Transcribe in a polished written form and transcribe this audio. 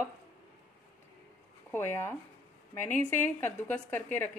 खोया, मैंने इसे कद्दूकस करके रख।